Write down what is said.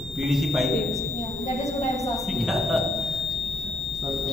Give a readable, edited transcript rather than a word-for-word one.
PVC pipe. Yeah, that is what I was asking. Yeah. Sir.